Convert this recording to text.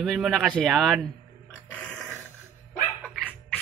Inumin mo na kasi yan.